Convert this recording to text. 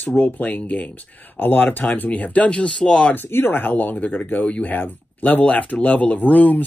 Role-playing games. A lot of times when you have dungeon slogs, you don't know how long they're going to go. You have level after level of rooms.